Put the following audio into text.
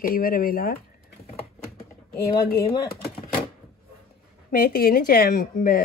ඉවර වෙලා. ඒ වගේම මේ තියෙන ජෑම්.